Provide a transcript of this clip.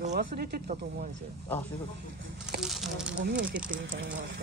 忘れてったと思うんですよ。あ、そういうこと。ゴミを蹴ってるみたいに思われて。